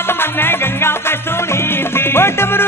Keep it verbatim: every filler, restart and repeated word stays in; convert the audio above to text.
मन्ने गंगा पे सुनी थी। ओ डमरू।